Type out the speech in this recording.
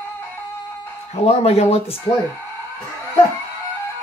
How long am I going to let this play?